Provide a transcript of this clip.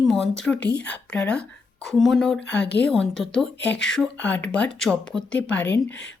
মন্ত্রটি আপনারা ঘুমানোর আগে অন্তত 108 বার জপ করতে পারেন।